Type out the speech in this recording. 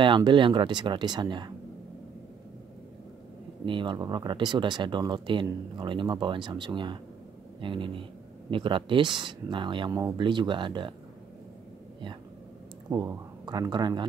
Saya ambil yang gratis-gratisan ya. Ini wallpaper gratis udah saya downloadin. Kalau ini mah bawaan Samsungnya. Yang ini nih. Ini gratis. Nah, yang mau beli juga ada ya. Keren-keren kan.